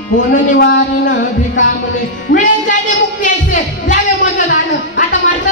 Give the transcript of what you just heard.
कोण निवारीन भिकामने, मिळेल ज्याने मुक्ती ऐसे द्यावे मज दान. आता.